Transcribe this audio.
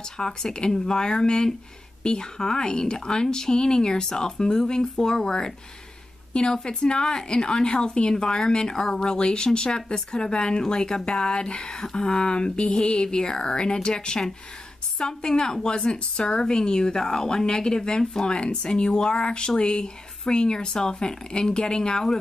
Toxic environment behind, unchaining yourself, moving forward. You know, if it's not an unhealthy environment or a relationship, this could have been like a bad behavior, an addiction, something that wasn't serving you though, a negative influence, and you are actually freeing yourself and getting out of